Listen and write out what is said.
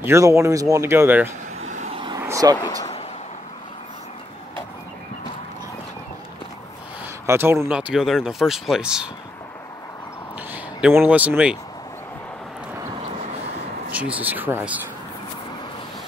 You're the one who's wanting to go there. Suck it. I told him not to go there in the first place. Didn't want to listen to me. Jesus Christ.